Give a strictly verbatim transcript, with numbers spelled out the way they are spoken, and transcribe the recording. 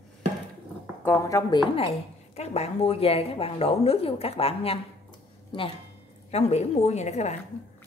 Còn rong biển này các bạn mua về các bạn đổ nước vô các bạn ngâm nè. Rong biển mua vậy nè các bạn.